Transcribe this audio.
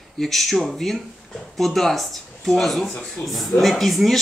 Якщо він подасть позов не пізніше.